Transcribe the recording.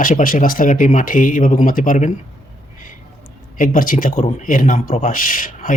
আশেপাশে রাস্তাঘাটে, মাঠে এভাবে ঘুমাতে পারবেন? একবার চিন্তা করুন, এর নাম প্রবাস। হয়।